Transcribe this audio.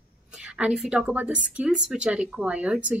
And if we talk about the skills which are required, so